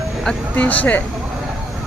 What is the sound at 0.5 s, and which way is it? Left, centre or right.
Speech, centre.